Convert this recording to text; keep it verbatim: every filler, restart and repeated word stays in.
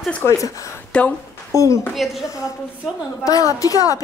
Essas coisas. Então, um. O Pedro já tava posicionando. Vai lá, fica lá.